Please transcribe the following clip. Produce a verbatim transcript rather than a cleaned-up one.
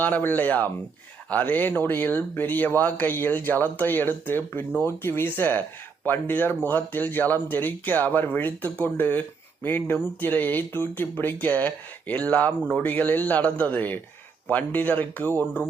காணவில்லையாம். அதே நொடியில் பெரியவா கையில் ஜலத்தை எடுத்து பின்னோக்கி வீச பண்டிதர் முகத்தில் ஜலம் தெறிக்க அவர் விழித்து கொண்டு மீண்டும் திரையை தூக்கி பிடிக்க எல்லாம் நொடிகளில் நடந்தது. பண்டிதருக்கு ஒன்றும்.